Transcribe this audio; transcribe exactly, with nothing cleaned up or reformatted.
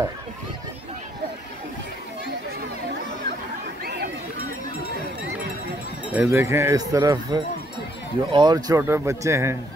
ये देखें इस तरफ जो और छोटे बच्चे हैं।